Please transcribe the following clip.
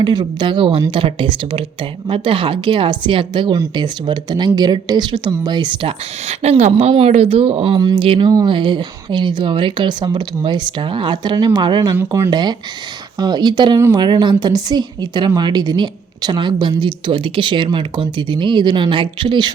ರುಬ್ಬಿದಾಗ ಒಂಥರ ಟೇಸ್ಟ್ ಬರುತ್ತೆ, ಮತ್ತು ಹಾಗೆ ಹಸಿ ಹಾಕಿದಾಗ ಒಂದು ಟೇಸ್ಟ್ ಬರುತ್ತೆ. ನಂಗೆ ಎರಡು ಟೇಸ್ಟು ತುಂಬ ಇಷ್ಟ. ನಂಗೆ ಅಮ್ಮ ಮಾಡೋದು ಏನಿದು ಅವರೆಕಾಳು ಸಾಂಬಾರು ತುಂಬ ಇಷ್ಟ. ಆ ಥರನೇ ಮಾಡೋಣ ಅಂದ್ಕೊಂಡೆ, ಈ ಥರನೂ ಮಾಡೋಣ ಅಂತ ಅನಿಸಿ ಈ ಥರ ಮಾಡಿದ್ದೀನಿ. ಚೆನ್ನಾಗಿ ಬಂದಿತ್ತು, ಅದಕ್ಕೆ ಶೇರ್ ಮಾಡ್ಕೊತಿದ್ದೀನಿ. ಇದು ನಾನು ಆ್ಯಕ್ಚುಲಿ.